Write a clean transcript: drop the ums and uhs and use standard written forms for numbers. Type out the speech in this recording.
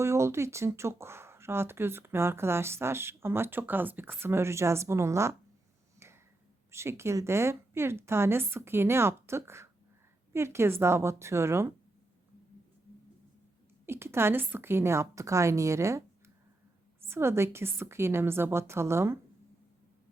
Koyu olduğu için çok rahat gözükmüyor arkadaşlar. Ama çok az bir kısım öreceğiz bununla. Bu şekilde bir tane sık iğne yaptık. Bir kez daha batıyorum. İki tane sık iğne yaptık aynı yere. Sıradaki sık iğnemize batalım.